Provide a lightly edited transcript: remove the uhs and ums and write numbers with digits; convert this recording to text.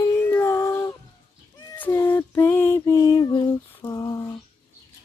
Blow, the baby will fall.